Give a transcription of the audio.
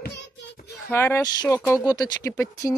Хорошо, колготочки подтяни.